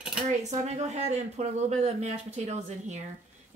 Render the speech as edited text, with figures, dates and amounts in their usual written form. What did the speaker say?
Alright, so I'm going to go ahead and put a little bit of the mashed potatoes in here.